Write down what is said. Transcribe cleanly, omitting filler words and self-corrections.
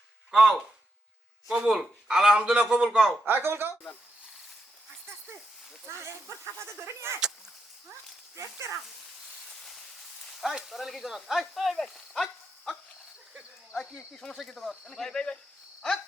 কও কবুল, আলহামদুলিল্লাহ কবুল কও। আয় কবুল কও। আস্তে আস্তে যা, একবার থাপাতে ধরে নিয়ে আয়। হ্যাঁ, দেখ কেরা। এই তোরা কি করছ? এই এই এই এই, কি সমস্যা কি তোমার? ভাই ভাই ভাই। এই।